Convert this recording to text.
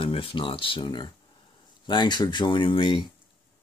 If not sooner. Thanks for joining me.